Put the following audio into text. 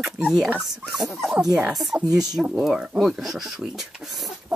Yes. Yes. Yes, you are. Oh, you're so sweet.